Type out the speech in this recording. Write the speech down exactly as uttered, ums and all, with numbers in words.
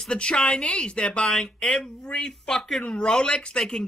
The Chinese, they're buying every fucking Rolex they can.